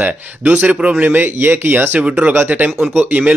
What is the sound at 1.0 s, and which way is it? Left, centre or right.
Speech, right.